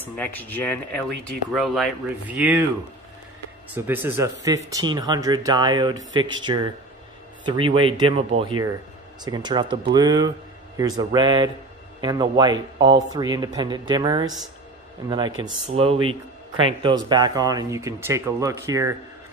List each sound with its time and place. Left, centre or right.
0.0 s speech: centre
3.7 s speech: centre